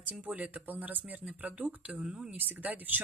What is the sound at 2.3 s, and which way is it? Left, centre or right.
Speech, right.